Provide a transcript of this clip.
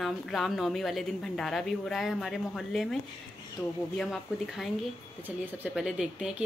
रामनवमी वाले दिन भंडारा भी हो रहा है हमारे मोहल्ले में, तो वो भी हम आपको दिखाएंगे। तो चलिए सबसे पहले देखते हैं कि।